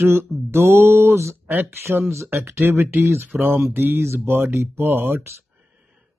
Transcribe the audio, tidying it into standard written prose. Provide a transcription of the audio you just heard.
Those actions, activities from these body parts.